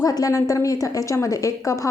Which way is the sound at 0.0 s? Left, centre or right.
Left.